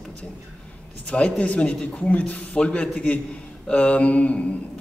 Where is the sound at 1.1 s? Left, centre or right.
Left.